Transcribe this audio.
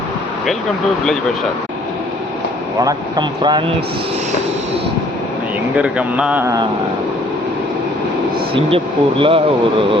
Welcome to village Basha. வணக்கம் friends. எங்கே இருக்கோம்னா சிங்கப்பூரில் ஒரு